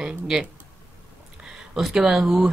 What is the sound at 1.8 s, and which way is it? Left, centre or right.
Speech, centre.